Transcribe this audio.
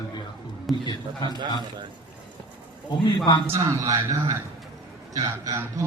วีรกุลมีเกียรติทุกท่านครับ ผมมีความสร้างรายได้ จากการท่อง